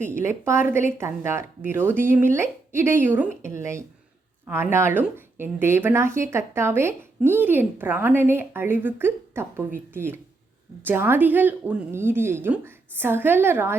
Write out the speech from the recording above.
இளைப்பாறுதலை தந்தார். விரோதியும் இல்லை, இடையூறும் இல்லை. ஆனாலும் என் தேவனாகிய கர்த்தாவே, நீர் என் பிராணனை அழிவுக்கு தப்புவித்தீர். ஜாதிகள் உன் நீதியையும் சகல.